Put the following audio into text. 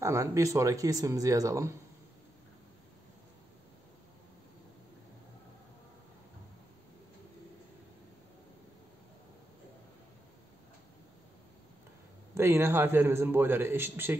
Hemen bir sonraki ismimizi yazalım. Ve yine harflerimizin boyları eşit bir şekilde.